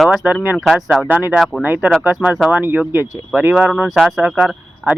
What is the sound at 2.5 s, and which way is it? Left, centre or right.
Speech, right.